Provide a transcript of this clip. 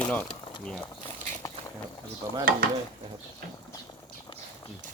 พี่น้องเนี่ย นะครับมีประมาณนี้เลยนะครับ